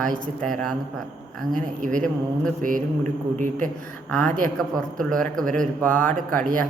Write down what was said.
സഹായിച്ച് തരാമെന്ന് പറഞ്ഞു. അങ്ങനെ ഇവർ മൂന്ന് പേരും കൂടി കൂടിയിട്ട് ആദ്യമൊക്കെ പുറത്തുള്ളവരൊക്കെ ഇവരെ ഒരുപാട് കളിയാക്കി.